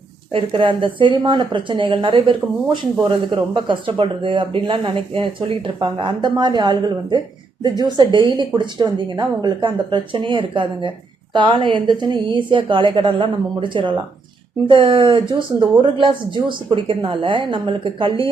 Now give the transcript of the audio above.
இருக்கிற அந்த செரிமான பிரச்சனைகள், நிறைய பேருக்கு மோஷன் போகிறதுக்கு ரொம்ப கஷ்டப்படுறது அப்படின்லாம் சொல்லிக்கிட்டு இருப்பாங்க. அந்த மாதிரி ஆள்கள் வந்து இந்த ஜூஸை டெய்லி குடிச்சிட்டு வந்தீங்கன்னா உங்களுக்கு அந்த பிரச்சனையே இருக்காதுங்க. காலை எழுந்திரிச்சுன்னு ஈஸியாக காலை கடன்லாம் நம்ம முடிச்சிடலாம். இந்த ஜூஸ், இந்த ஒரு கிளாஸ் ஜூஸ் குடிக்கிறதுனால நம்மளுக்கு